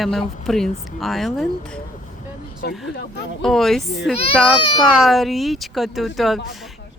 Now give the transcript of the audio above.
Ми в Принц Айленд. Ось така річка тут.